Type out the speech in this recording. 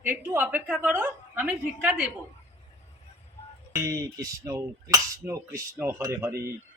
একটু অপেক্ষা করো, আমি ভিক্ষা দেব। হরে কৃষ্ণ কৃষ্ণ কৃষ্ণ হরে হরে।